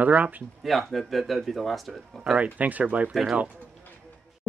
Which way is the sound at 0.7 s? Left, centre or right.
Centre.